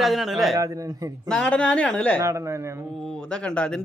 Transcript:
ആരാധനാണ് അല്ലേ? നാടനാനയാണ് അല്ലേ? നാടനാനയാണ്. ഓ, ഇതാ കണ്ട അതിന്റെ.